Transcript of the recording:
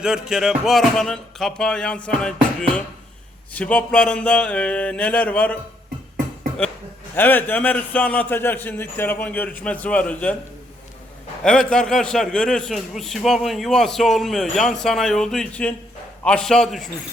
Dört kere bu arabanın kapağı yan sanayi çıkıyor. Siboplarında neler var? Evet, Ömer Usta anlatacak şimdi, telefon görüşmesi var özel. Evet arkadaşlar, görüyorsunuz bu sibopun yuvası olmuyor. Yan sanayi olduğu için aşağı düşmüş.